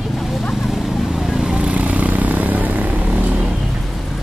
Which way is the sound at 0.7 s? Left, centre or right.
Centre.